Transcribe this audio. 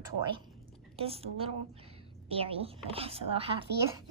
Toy. This little berry, like it's a little half ear.